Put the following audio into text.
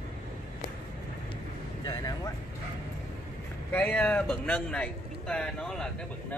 Trời nắng quá. Cái bận nâng này của chúng ta nó là cái bận nâng.